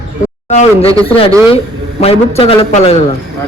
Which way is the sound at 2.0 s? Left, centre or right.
Left.